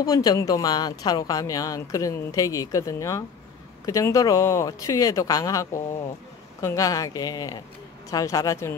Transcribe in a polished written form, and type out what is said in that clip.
5분 정도만 차로 가면 그런 댁이 있거든요. 그 정도로 추위에도 강하고 건강하게 잘 자라주는.